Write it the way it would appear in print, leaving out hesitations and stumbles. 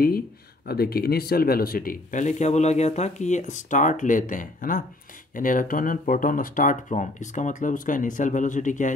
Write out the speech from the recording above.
अब देखिए initial velocity, पहले क्या बोला गया था कि ये स्टार्ट लेते हैं, है ना, यानी electron and proton start from, इसका मतलब उसका इनिशियल वेलोसिटी क्या है?